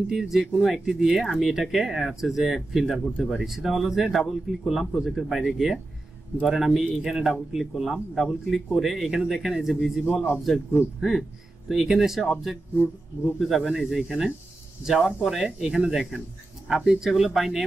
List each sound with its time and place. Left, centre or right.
0.1 s speech: centre